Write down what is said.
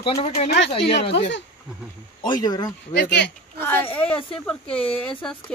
¿Cuándo fue que venimos? Ayer, antier. Hoy, de verdad. Es que Ay, ella sí, porque esas que.